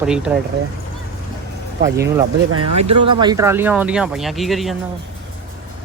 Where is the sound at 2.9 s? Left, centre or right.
Centre.